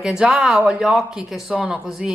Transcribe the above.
Che già ho gli occhi che sono così.